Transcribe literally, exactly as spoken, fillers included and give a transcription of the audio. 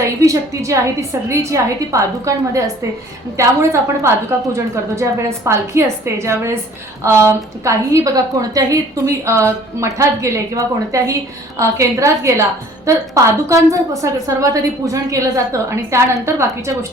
दैवी शक्ती जी आहे ती सगळी जी आहे ती पादुकांमध्ये असते. त्यामुळेच आपण पादुका पूजन करतो. ज्या वेळेस पालखी असते, ज्यावेळेस अं, काहीही बघा, कोणत्याही तुम्ही अं, मठात गेले किंवा कोणत्याही अं, केंद्रात गेला तर पादुकांचं सग- सर्वात आधी पूजन केलं जातं आणि त्यानंतर बाकीच्या गोष्टी.